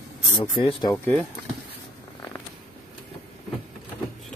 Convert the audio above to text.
Oke, sudah oke.